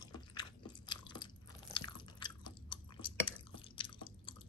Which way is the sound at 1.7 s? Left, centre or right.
Centre.